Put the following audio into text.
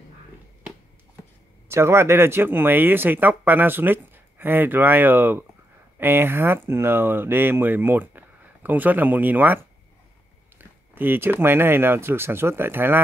Chào các bạn, đây là chiếc máy sấy tóc Panasonic Hair Dryer EHND11, công suất là 1000W. Thì chiếc máy này là được sản xuất tại Thái Lan.